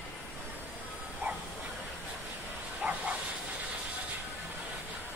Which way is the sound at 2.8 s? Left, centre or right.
Right.